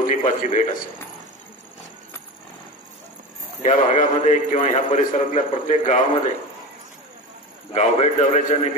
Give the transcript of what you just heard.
दीपाची भेट असेल. या भागामध्ये किंवा ह्या परिसरातल्या प्रत्येक गावामध्ये गावभेट दौऱ्याच्या निमित्ताने.